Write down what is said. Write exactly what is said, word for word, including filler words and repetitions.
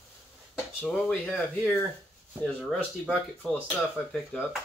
So what we have here is a rusty bucket full of stuff I picked up.